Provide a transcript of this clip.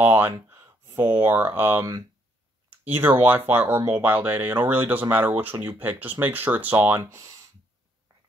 On for either Wi-Fi or mobile data. You know, it really doesn't matter which one you pick. Just make sure it's on.